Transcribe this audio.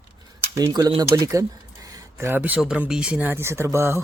Ngayon ko lang nabalikan. Grabe, sobrang busy natin sa trabaho.